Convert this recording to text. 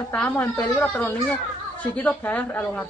Estábamos en peligro hasta los niños chiquitos que hay a los.